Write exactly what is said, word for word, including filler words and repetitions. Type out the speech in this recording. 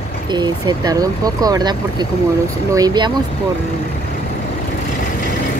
Eh, se tardó un poco, ¿verdad? Porque como lo, lo enviamos por,